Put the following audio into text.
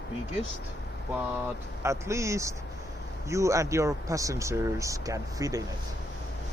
Biggest, but at least you and your passengers can fit in it.